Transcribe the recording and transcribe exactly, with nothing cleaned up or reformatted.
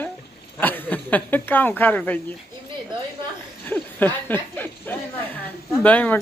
કામ ખારું થઈ ગયું. એમને દહીંમાં ખાંડ નાખી. દહીંમાં.